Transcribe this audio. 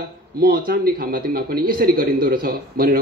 म चाम्नी खाम्बातिङमा पनि यसरी गरिँदो रहेछ भनेर।